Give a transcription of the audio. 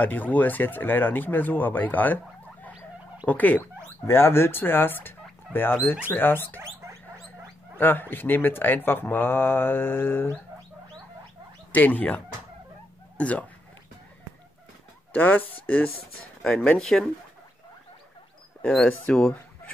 Die Ruhe ist jetzt leider nicht mehr so, aber egal. Okay, wer will zuerst? Wer will zuerst? Ah, ich nehme jetzt einfach mal den hier. So. Das ist ein Männchen. Er ist so.